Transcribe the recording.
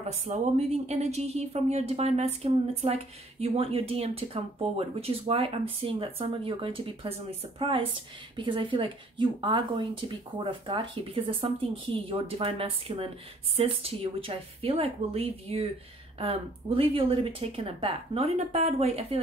A slower moving energy here from your divine masculine. It's like you want your DM to come forward, which is why I'm seeing that some of you are going to be pleasantly surprised, because I feel like you are going to be caught off guard here, because there's something here your divine masculine says to you, which I feel like will leave you a little bit taken aback. Not in a bad way. I feel